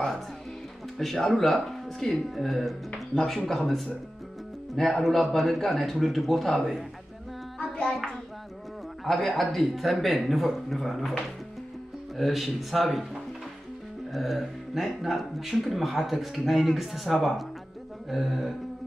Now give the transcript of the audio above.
እሺ ኣሉላ፣ እስኪ ናብ ሽምካ ክመፅእ፣ ናይ ኣሉላ ኣባ ነጋ ናይ ትውልዲ ቦታ ኣበይ እዩ? ዓብይ ዓዲ። ዓብይ ዓዲ ተንቤን። ንፉዕ ንፉዕ ንፉዕ። እሺ ሳቢ፣ ሽምኪ ድማ ክሓተክ እስኪ፣ ናይ ንግስቲ ሳባ።